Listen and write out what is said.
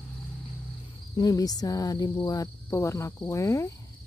Ini bisa dibuat pewarna kue.